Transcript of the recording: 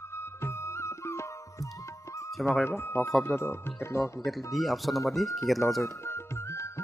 ক্ষমা কৰিব, হক শব্দটো ক্ৰিকেট লগত, cricket D, option number D, cricket লগত জড়িত।